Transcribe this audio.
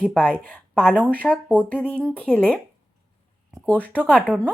পায়। পালং শাক প্রতিদিন খেলে কোষ্ঠকাঠিন্য।